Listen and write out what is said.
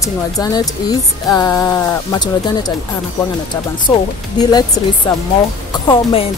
Martin wa Janet is Martin wa Janet anakuanga na turban. So let's read some more comments.